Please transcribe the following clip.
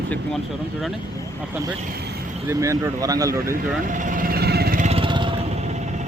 Shaktimaan showroom చూడండి, నర్సంపేట. ఇది main road, Warangal road ఇది చూడండి.